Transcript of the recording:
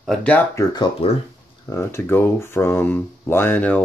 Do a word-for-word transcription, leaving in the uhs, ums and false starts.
adapter coupler uh, to go from Lionel.